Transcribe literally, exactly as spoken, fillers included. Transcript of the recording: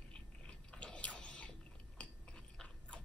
(no speech)